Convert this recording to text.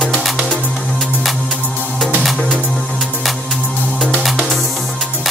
(no speech)